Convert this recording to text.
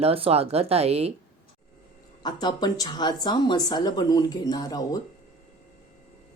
स्वागत आहे. आता आपण चहाचा मसाला बनवून घेणार आहोत.